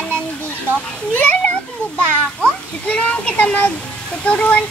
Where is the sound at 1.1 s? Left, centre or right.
Left.